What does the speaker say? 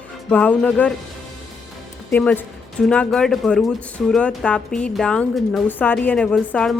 ભાવનગર તેમજ જૂનાગઢ, ભરૂચ, સુરત, તાપી, ડાંગ, નવસારી અને વલસાડમાં.